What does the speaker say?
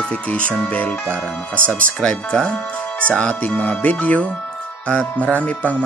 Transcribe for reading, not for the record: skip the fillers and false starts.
Notification bell para makasubscribe ka sa ating mga video at marami pang